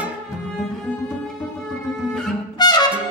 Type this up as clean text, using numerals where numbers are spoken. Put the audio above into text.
(no speech)